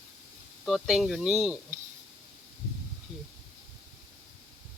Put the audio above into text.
ตัวเต็งอยู่นี่ พี้